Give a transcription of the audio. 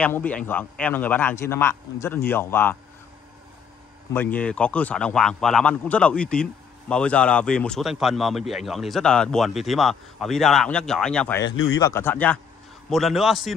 Em cũng bị ảnh hưởng, em là người bán hàng trên mạng rất là nhiều và mình có cơ sở đàng hoàng và làm ăn cũng rất là uy tín. Mà bây giờ là vì một số thành phần mà mình bị ảnh hưởng thì rất là buồn. Vì thế mà ở video nào cũng nhắc nhở anh em phải lưu ý và cẩn thận nhá. Một lần nữa xin.